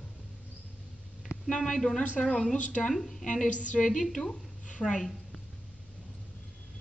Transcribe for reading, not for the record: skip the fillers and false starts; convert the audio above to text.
Now my donuts are almost done and it's ready to fry.